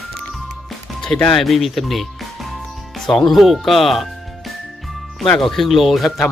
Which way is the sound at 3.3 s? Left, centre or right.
Centre.